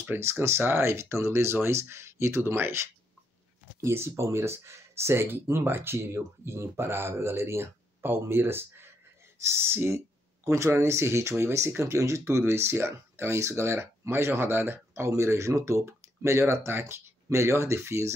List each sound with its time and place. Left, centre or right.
0.2 s speech: right
15.0 s speech: right